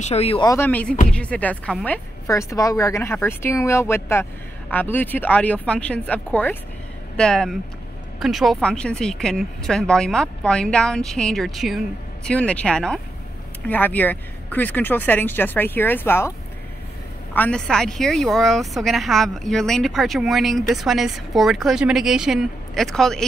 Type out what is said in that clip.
Show you all the amazing features it does come with. First of all, we are going to have our steering wheel with the Bluetooth audio functions, of course, the control function, so you can turn the volume up, volume down, change or tune the channel. You have your cruise control settings just right here as well. On the side here, you are also going to have your lane departure warning. This one is forward collision mitigation. It's called